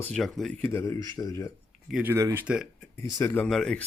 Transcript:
Sıcaklığı 2 derece, 3 derece. Geceleri işte hissedilenler eksi.